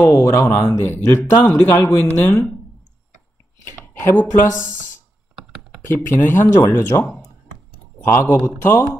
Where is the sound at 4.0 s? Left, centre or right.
Left.